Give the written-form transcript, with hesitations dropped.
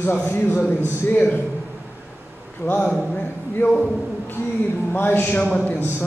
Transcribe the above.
Desafios a vencer, claro, né? E o que mais chama atenção